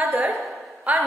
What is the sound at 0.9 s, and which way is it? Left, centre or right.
Speech, right.